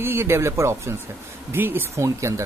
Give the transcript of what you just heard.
ये developer options है भी इस फोन के अंदर।